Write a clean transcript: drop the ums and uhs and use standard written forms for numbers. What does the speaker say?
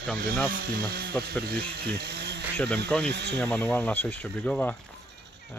Skandynawskim, 147 koni, skrzynia manualna sześciobiegowa.